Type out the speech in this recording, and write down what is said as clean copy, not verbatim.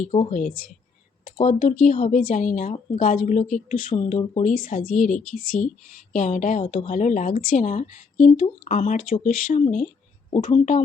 হয়েছে। কতদূর কী হবে জানি না, গাছগুলোকে একটু সুন্দর করেই সাজিয়ে রেখেছি। ক্যামেরায় অত ভালো লাগছে না, কিন্তু আমার চোখের সামনে উঠোনটা।